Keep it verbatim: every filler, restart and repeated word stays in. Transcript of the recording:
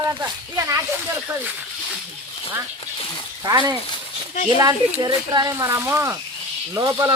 ఇక నాకేం తెలుస్తుంది? ఆ? కానీ ఇలాంటి చరిత్రని మనము లోపల.